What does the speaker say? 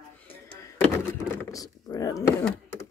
It's brand new.